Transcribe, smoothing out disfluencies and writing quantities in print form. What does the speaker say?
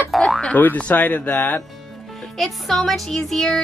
But we decided that it's so much easier.